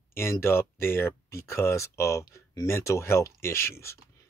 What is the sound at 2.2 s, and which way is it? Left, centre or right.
Speech, left.